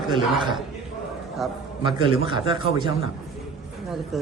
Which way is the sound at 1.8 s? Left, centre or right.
Centre.